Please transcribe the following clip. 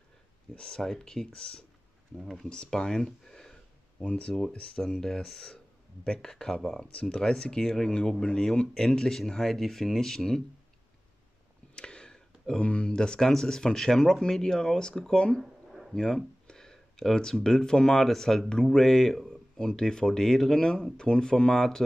Hier Sidekicks, ne, auf dem Spine. Und so ist dann das Backcover. Zum 30-jährigen Jubiläum endlich in High Definition. Das Ganze ist von Shamrock Media rausgekommen. Ja. Zum Bildformat ist halt Blu-ray und DVD drin. Tonformate.